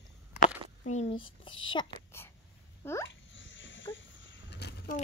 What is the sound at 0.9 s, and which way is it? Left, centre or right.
A woman's voice, centre.